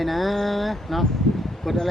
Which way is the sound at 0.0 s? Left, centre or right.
Centre.